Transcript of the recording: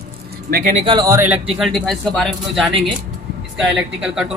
Mechanical और electrical device के बारे में हम लोग जानेंगे। इसका इलेक्ट्रिकल कंट्रोल।